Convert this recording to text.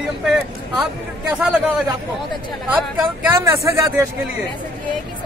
पे आप कैसा लगा आज आपको? बहुत अच्छा लगा। आप क्या मैसेज है देश के लिए? मैसेज ये है कि।